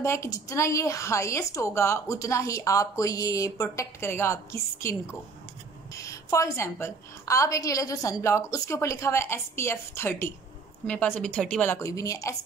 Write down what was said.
है कि जितना ये हाईएस्ट होगा उतना ही आपको ये प्रोटेक्ट करेगा आपकी स्किन को। फॉर एग्जांपल आप एक ले लेते हो सन ब्लॉक, उसके ऊपर लिखा हुआ है SPF 30, मेरे पास अभी 30 वाला कोई भी नहीं है।